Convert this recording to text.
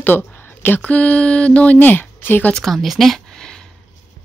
っと逆のね、生活感ですね。